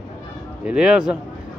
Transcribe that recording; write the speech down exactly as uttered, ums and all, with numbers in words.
Beleza?